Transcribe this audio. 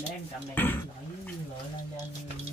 Để em cầm này lại lựa lên cho anh.